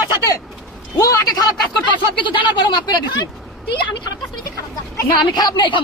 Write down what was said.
সাথে ও আগে খারাপ কাজ করতো, সবকিছু জানার পরও মাফ করে দিছি। তুই আমি খারাপ কাজ করেছি, খারাপ যা। না, আমি খারাপ নেই।